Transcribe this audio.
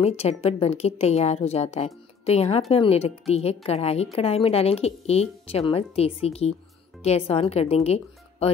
में झटपट बनके तैयार हो जाता है। तो यहाँ पे हमने रख दी है कढ़ाई। कढ़ाई में डालेंगे 1 चम्मच देसी घी। गैस ऑन कर देंगे और।